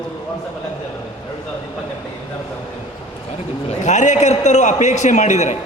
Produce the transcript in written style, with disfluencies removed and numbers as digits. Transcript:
ಕಾರ್ಯಕರ್ತರು ಅಪೇಕ್ಷೆ ಮಾಡಿದರೆ.